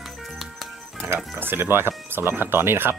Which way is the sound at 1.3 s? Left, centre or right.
Right.